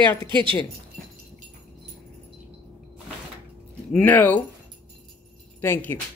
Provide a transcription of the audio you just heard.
Out the kitchen. No. Thank you.